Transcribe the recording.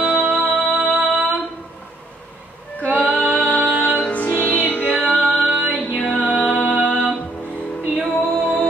Как тебя я люблю.